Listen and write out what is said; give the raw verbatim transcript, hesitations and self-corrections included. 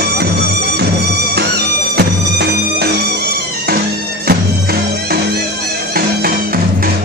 (no speech)